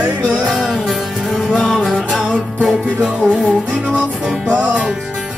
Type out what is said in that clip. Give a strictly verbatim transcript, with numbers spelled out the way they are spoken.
Leven van een oud popidool die nog wel voetbalt.